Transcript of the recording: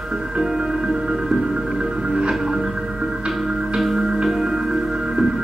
(no speech)